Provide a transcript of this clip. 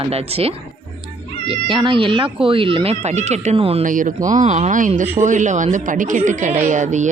வந்தாச்சு. ஏன்னா எல்லா கோயிலுமே படிக்கட்டுன்னு ஒன்று இருக்கும். ஆனால் இந்த கோயிலில் வந்து படிக்கட்டு கிடையாது.